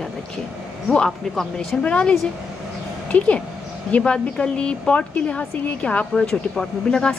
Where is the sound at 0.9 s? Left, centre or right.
Centre.